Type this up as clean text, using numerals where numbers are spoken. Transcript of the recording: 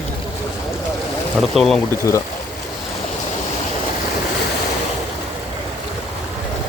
അടുത്ത വെള്ളം കുട്ടിച്ചൂര.